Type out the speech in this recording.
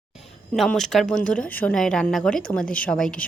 নমস্কার বন্ধুরা, সোনাইয়ের রান্নাঘরে তোমাদের সবাইকে।